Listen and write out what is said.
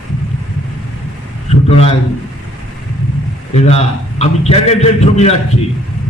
সুতরাং এরা, আমি কেন এদের ছবি রাখছি?